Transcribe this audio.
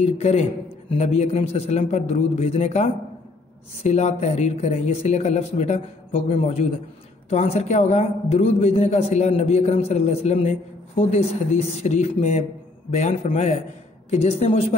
करें। नबी अकरम सल्लल्लाहु अलैहि वसल्लम पर दरूद भेजने का सिला तहरीर करें। ये सिला का लफ्ज़ बेटा बुक में मौजूद है। तो आंसर क्या होगा? दरूद भेजने का सिला नबी अकरम सल्लल्लाहु अलैहि वसल्लम ने खुद इस हदीस शरीफ में बयान फरमाया है कि जिसने मुझ पर।